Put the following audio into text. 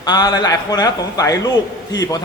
หลาย ๆ คนนะครับสงสัยลูกถีบของ